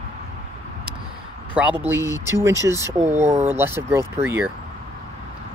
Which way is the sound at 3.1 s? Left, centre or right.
Right.